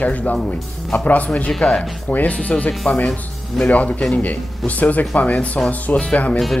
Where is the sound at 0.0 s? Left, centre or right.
Left.